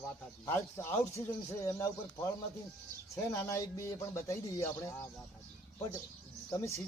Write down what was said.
વાત સાચી. હાલ આઉટ સિઝન છે, એમના ઉપર ફળ નથી છે, નાના એક બે એ પણ બતાવી દઈએ આપણે. હા, વાત સાચી. પણ તમે.